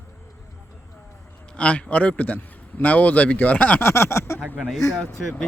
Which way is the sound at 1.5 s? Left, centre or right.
Centre.